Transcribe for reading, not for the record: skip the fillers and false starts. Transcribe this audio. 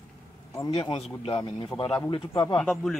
An m gen 11 goud la menn, men fò pa ta boule tout papa. M pap boule.